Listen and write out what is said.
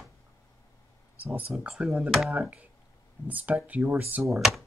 There's also a clue on the back. Inspect your sword.